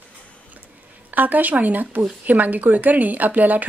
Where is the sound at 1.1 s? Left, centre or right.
Right.